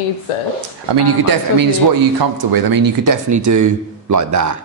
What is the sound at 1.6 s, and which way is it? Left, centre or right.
Speech, right.